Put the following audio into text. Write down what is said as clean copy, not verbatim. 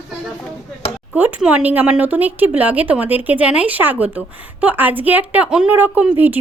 Good morning, আমার নতুন একটি ব্লগে তোমাদেরকে জানাই স্বাগত। তো আজকে একটা অন্যরকম ভিডিও।